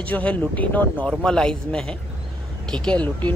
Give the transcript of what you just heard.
जो है lutino normal eyes में है, ठीक है।